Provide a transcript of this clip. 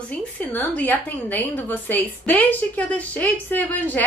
Ensinando e atendendo vocês desde que eu deixei de ser evangélica.